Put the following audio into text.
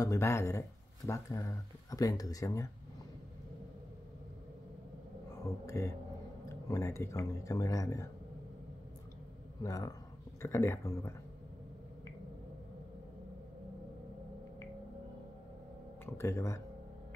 13 rồi đấy. Các bác up lên thử xem nhé. Ok, ngoài này thì còn cái camera nữa. Đó, rất là đẹp luôn các bạn. Ok các bác.